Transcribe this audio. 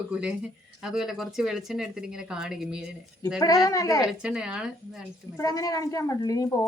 വെക്കൂലേ, അതുപോലെ കുറച്ച് വെളിച്ചെണ്ണ എടുത്തിട്ട് ഇങ്ങനെ കാണിക്കും മീനിനെ. ഇപ്പഴേ ഇത് വെളിച്ചെണ്ണയാണ് എന്ന് കാണിച്ചിട്ട്. ഇപ്പഴങ്ങനെ കാണിക്കാൻ പറ്റില്ല. ഇനിയിപ്പോ.